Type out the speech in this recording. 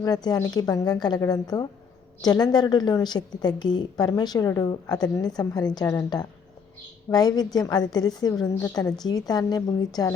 వ్రతానికి భంగం కలగడంతో జలంధరుడిలోని శక్తి తగ్గి పరమేశ్వరుడు అతడిని సంహరించాడంట. వైవిధ్యం. అది తెలిసి వృంద తన జీవితాన్నే ముగించాలని.